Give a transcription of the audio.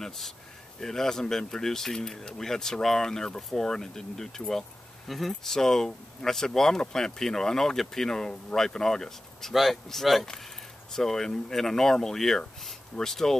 It hasn't been producing. We had Syrah in there before, and it didn't do too well. Mm-hmm. So I said, well, I'm going to plant Pinot. I know I'll get Pinot ripe in August. Right, right. So in a normal year, we're still